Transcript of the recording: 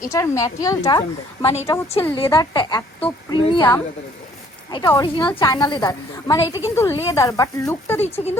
এটার ম্যাটেরিয়ালটা মানে এটা হচ্ছে লেদারটা এত প্রিমিয়াম, এটা original China leather, মানে এটা কিন্তু লেদার বাট লুকটা দিচ্ছে কিন্তু।